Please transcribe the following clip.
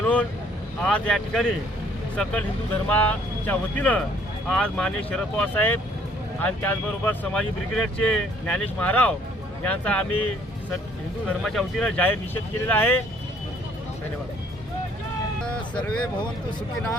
म्हणून आज या ठिकाणी सकल हिंदू धर्माच्या वतीनं आज माननीय शरद पवार साहेब आणि त्याचबरोबर समाजी ब्रिगेडचे ज्ञानेश महाराव यांचा आम्ही हिंदू धर्माच्या वतीनं जाहीर निषेध केलेला आहे. धन्यवाद. सर्वे भवन्तु सुखिनः.